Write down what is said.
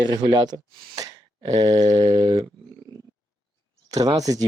Регулятор. 13.